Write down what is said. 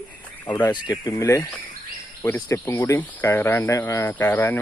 അവിടെ സ്റ്റെപ്പിമ്മിൽ ഒരു സ്റ്റെപ്പും കൂടി കയറാൻ.